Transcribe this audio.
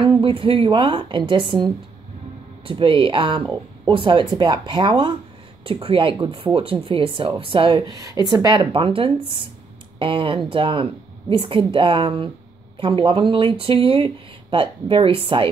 With who you are and destined to be. Also, it's about power to create good fortune for yourself. So it's about abundance, and this could come lovingly to you, but very safe.